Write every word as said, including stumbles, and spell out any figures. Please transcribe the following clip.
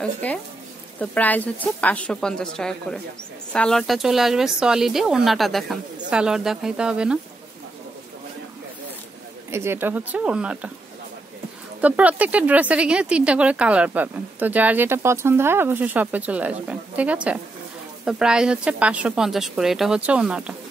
ওকে, তো প্রাইস হচ্ছে পাঁচশো পঞ্চাশ টাকা করে। সালোয়ারটা চলে আসবে সলিডে, ওড়নাটা দেখান, সালোয়ার দেখাইতে হবে না। এই যে এটা হচ্ছে ওড়নাটা। তো প্রত্যেকটা ড্রেসেরই কিন্তু তিনটা করে কালার পাবেন। তো যার যেটা পছন্দ হয় অবশ্যই শপে চলে আসবেন, ঠিক আছে? তো প্রাইস হচ্ছে পাঁচশো পঞ্চাশ করে। এটা হচ্ছে ওড়নাটা।